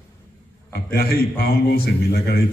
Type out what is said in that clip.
Ha péa he'ipávango osẽmi la karai.